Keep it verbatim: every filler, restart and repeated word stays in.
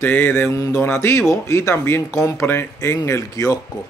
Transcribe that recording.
Usted dé un donativo y también compre en el kiosco.